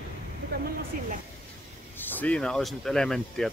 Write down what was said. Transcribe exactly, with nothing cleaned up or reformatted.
Siinä olisi nyt elementtiä.